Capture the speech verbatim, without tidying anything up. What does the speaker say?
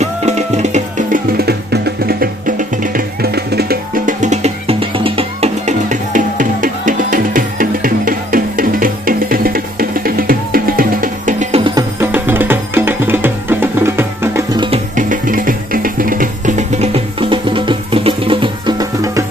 (no speech)